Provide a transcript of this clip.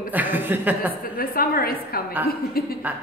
The summer is coming.